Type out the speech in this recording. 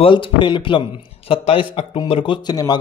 12th fail film 27 अक्टूबर को cinema.